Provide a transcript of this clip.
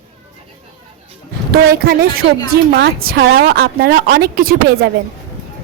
তো এখানে সবজি, মাছ ছাড়াও আপনারা অনেক কিছু পেয়ে যাবেন।